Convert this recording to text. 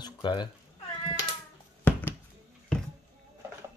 숟갈.